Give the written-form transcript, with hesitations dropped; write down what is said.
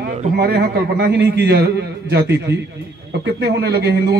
तो हमारे यहाँ कल्पना ही नहीं की जाती थी। अब कितने होने लगे हिंदुओं।